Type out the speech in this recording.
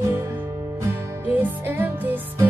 This empty space.